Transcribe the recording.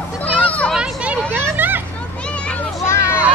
Wow.